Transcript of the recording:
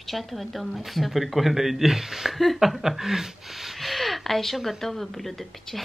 Печатывать дома и все. Прикольная идея. А еще готовые блюда печатать.